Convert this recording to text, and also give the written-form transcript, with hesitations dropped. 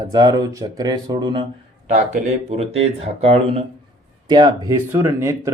हजारो चक्रे सोडून टाकले पुरते झाकाळून. त्या भेसूर नेत्र.